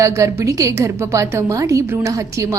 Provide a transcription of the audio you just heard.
ಗರ್ಭಿಣಿಗೆ ಗರ್ಭಪಾತ ಮಾಡಿ ಭ್ರೂಣ ಹತ್ಯೆ.